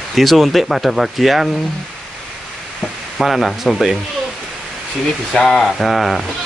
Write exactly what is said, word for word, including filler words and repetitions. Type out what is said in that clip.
Disuntik pada bagian mana nah suntik? Sini bisa. Nah.